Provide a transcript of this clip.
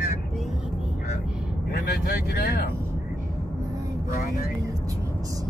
Baby. When they take it out? My baby Trixie.